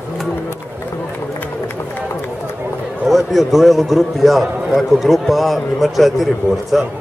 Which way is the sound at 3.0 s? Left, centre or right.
Centre.